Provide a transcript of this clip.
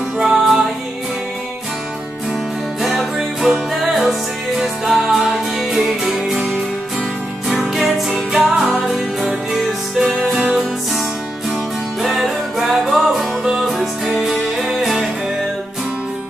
Crying, and everyone else is dying. If you can't see God in the distance, better grab hold of his hand.